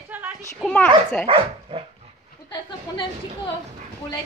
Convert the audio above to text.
Și cu mațe. Putem să punem și cu.